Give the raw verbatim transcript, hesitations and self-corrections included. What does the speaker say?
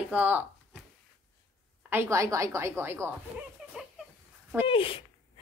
아이고. 아이고, 아이고, 아이고, 아이고, 아이고.